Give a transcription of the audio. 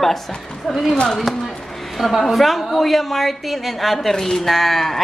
Basa. Sabi ni Mami, yung trabaho From Kuya Martin and Ate Rina.